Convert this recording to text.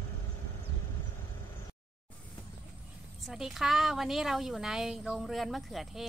สวัสดีค่ะ วันนี้เราอยู่ในโรงเรือนมะเขือเท